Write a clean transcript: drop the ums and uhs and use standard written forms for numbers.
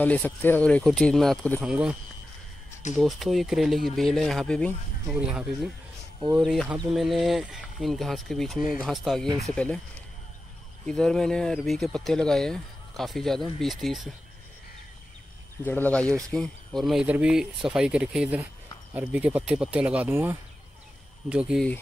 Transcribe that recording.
ले सकते हैं। और एक और चीज़ मैं आपको दिखाऊंगा दोस्तों, ये करेले की बेल है यहाँ पे भी और यहाँ पे भी। और यहाँ पे मैंने इन घास के बीच में घास तागी है इनसे पहले। इधर मैंने अरबी के पत्ते लगाए हैं काफ़ी ज़्यादा, 20-30 जड़ लगाई है उसकी। और मैं इधर भी सफाई करके इधर अरबी के पत्ते पत्ते लगा दूँगा, जो कि।